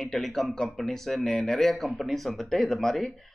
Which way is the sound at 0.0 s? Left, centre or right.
Centre.